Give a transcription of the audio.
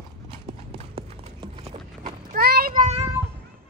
Bye bye.